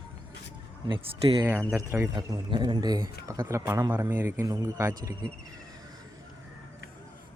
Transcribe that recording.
Next அந்த இடத்துல போய் பார்க்க முடியுங்க. ரெண்டு பக்கத்தில் பனை மரமே இருக்குது, நுங்கு காய்ச்சிருக்கு.